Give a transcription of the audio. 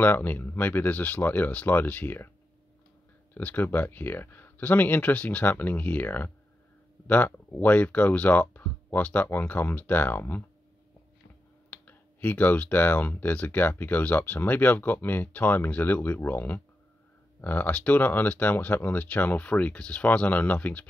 Out and in. Maybe there's a slide here, a slider's here. So let's go back here. So something interesting's happening here. That wave goes up whilst that one comes down. He goes down, there's a gap, he goes up. So maybe I've got my timings a little bit wrong. I still don't understand what's happening on this channel 3, because as far as I know, nothing's